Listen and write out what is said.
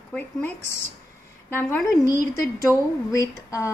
Quick mix. Now I'm going to knead the dough with a